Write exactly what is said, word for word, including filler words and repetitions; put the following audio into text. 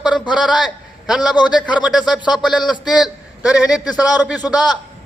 पर्यंत फरार आहे. ह्यांना बहुतेक खरमाटे साहेब सापडलेले नसतील, तर ह्यांनी तिसरा आरोपी सुद्धा.